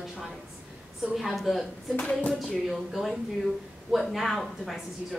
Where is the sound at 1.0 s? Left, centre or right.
Centre.